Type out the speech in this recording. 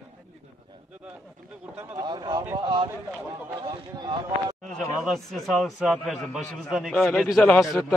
Hocam Allah size sağlık sıhhat versin. Başımızdan eksik Böyle güzel hasretler.